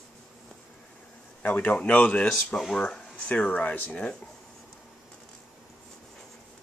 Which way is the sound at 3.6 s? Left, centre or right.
Left.